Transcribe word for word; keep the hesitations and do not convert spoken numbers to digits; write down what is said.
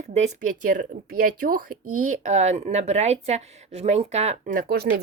Десь п'ятьох і е, набирається жменька на кожне.